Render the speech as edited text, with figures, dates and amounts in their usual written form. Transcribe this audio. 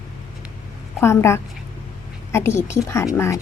ความรัก อดีตที่ผ่านมา